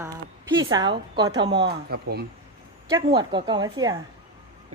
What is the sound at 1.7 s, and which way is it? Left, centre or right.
Speech, right.